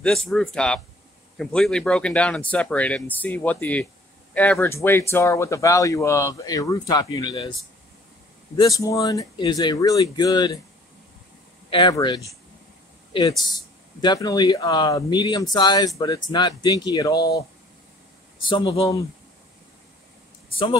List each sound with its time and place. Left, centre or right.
0.0 s speech: centre
8.5 s speech: centre
11.7 s speech: centre
14.0 s speech: centre
18.5 s speech: centre